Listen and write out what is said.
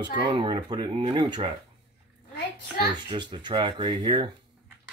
This cone, we're going to put it in the new track. So it's just the track right here.